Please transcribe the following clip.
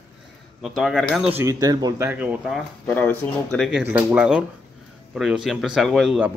No estaba cargando, si viste el voltaje que botaba, pero a veces uno cree que es el regulador, pero yo siempre salgo de duda.